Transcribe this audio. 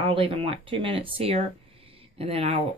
I'll leave them like 2 minutes here, and then I'll